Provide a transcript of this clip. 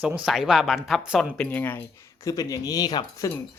สงสัยว่าบานพับซ่อนเป็นยังไง คือเป็นอย่างนี้ครับ ซึ่ง